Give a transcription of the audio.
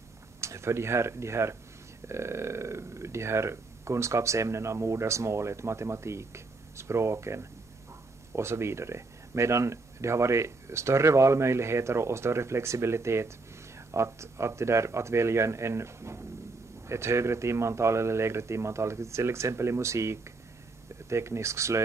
för de här kunskapsämnena, modersmålet, matematik, språken och så vidare. Medan det har varit större valmöjligheter och större flexibilitet att välja ett högre timantal eller lägre timantal, till exempel i musik, teknisk slöjd.